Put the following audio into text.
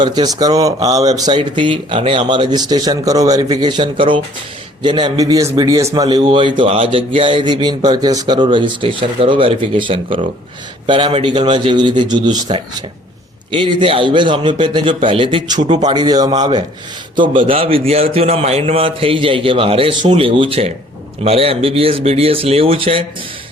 Purchase કરો આ વેબસાઇટથી અને આમાં રજિસ્ટ્રેશન કરો, વેરિફિકેશન કરો. જેને એમબીબીએસ, બીડીએસમાં લેવું હોય તો આ જગ્યાએથી પિન પરચેસ કરો, રજિસ્ટ્રેશન કરો, વેરિફિકેશન કરો. પેરામેડિકલમાં જેવી રીતે જુદું જ થાય છે, એ રીતે આયુર્વેદ, હોમિયોપેથને જો પહેલેથી જ છૂટું પાડી દેવામાં આવે તો બધા વિદ્યાર્થીઓના માઇન્ડમાં થઈ જાય કે મારે શું લેવું છે, મારે એમબીબીએસ, બીડીએસ લેવું છે.